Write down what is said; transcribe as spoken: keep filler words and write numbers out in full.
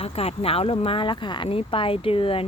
อากาศหนาวเริ่มมาแล้วค่ะ อันนี้ปลายเดือน